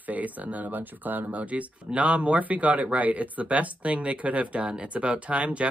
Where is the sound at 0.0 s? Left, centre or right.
Right.